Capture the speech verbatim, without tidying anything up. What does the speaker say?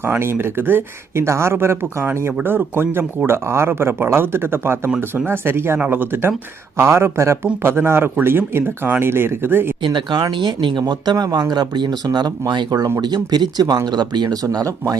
காணியும் இருக்குது. இந்த ஆறு பரப்பு காணியை விட ஒரு கொஞ்சம் கூட ஆறு பரப்பு அளவு திட்டத்தை பார்த்தோம்னு சொன்னால் சரியான அளவு திட்டம் ஆறு பரப்பும் பதினாறு குழியும் இந்த காணியில் இருக்குது. இந்த காணியை நீங்கள் மொத்தமாக வாங்குற அப்படின்னு சொன்னாலும் வாங்கிக்கொள்ள முடியும், பிரித்து வாங்குறது அப்படின்னு சொன்னாலும் வாங்கி.